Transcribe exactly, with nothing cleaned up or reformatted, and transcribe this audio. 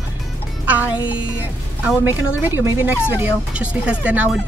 I I will make another video, maybe next video, just because then I would.